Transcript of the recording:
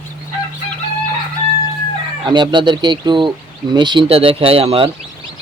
আমি আপনাদেরকে একটু মেশিনটা দেখাই আমার।